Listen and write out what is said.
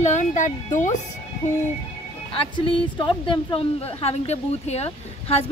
Learned that those who actually stopped them from having their booth here has